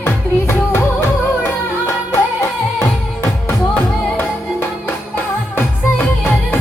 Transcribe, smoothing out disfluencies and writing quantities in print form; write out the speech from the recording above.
ત્રિશૂળ હાથે શોભે જગદંબા સૈયર.